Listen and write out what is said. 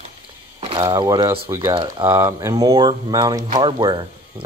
What else we got? And more mounting hardware.